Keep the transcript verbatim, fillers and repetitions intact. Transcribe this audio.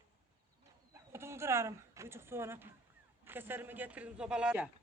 Odun kırarım. Ucuk soğanı. Keserimi getirdim zobalar. Ya.